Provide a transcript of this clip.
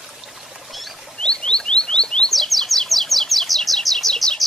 (no speech)